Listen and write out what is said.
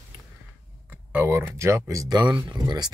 Our job is done. I'm gonna.